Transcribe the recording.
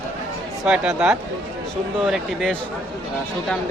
ছয়টা দাঁত, সুন্দর একটি বেশ সুটাম।